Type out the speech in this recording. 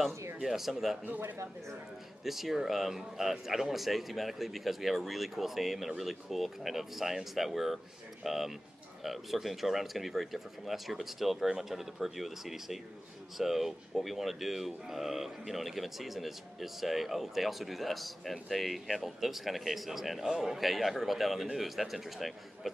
Year. Yeah, some of that. But what about this year? This year, I don't want to say thematically because we have a really cool theme and a really cool kind of science that we're circling the show around. It's going to be very different from last year, but still very much under the purview of the CDC. So what we want to do, in a given season is say, oh, they also do this, and they handle those kind of cases, and oh, okay, yeah, I heard about that on the news. That's interesting. But